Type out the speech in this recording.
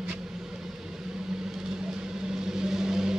(no speech)